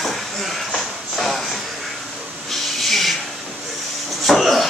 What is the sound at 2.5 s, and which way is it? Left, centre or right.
Hiss, centre.